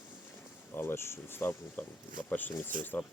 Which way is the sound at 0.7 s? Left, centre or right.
Left.